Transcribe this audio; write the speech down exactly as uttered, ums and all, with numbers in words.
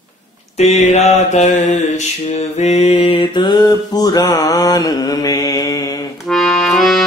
तेरा दर्श वेद पुराण में।